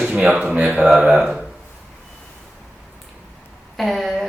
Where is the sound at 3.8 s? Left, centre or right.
Centre.